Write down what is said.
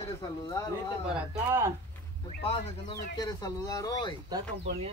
Quiere saludar? Vente para acá. ¿Qué pasa que no me quiere saludar hoy? Está componiendo.